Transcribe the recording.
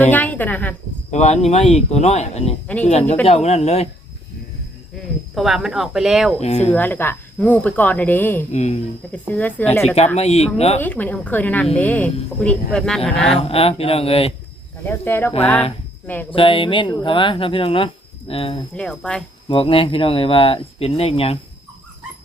ตัวใหญ่ตัวนั้นหั่น แต่ว่าอันนี้มาอีกตัวน้อยอันนี้ อันนี้ เพื่อนกับเจ้านั่นเลย เพราะว่ามันออกไปแล้วเสือแล้วก็งูไปก่อนน่ะเด้ แล้วก็เสือเสือแล้ว อาจสิกลับมาอีกเนาะ งูอีกมันเคยเท่านั้นเด้ปกติแบบนั้นน่ะนะ เอาพี่น้องเอ้ย ก็แล้วแต่ดอกว่า แม่ก็บ่ ใส่เม่นเข้ามาเนาะพี่น้องเนาะ แล้วไป บอกแน่พี่น้องเอ้ยว่าสิเป็นเลขหยัง